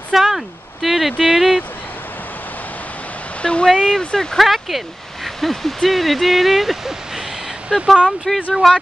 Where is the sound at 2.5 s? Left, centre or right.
Left.